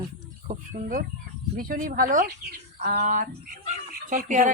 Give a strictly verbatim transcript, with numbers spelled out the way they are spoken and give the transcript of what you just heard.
খুব সুন্দর, ভীষণই ভালো। আর চল পেয়ারা।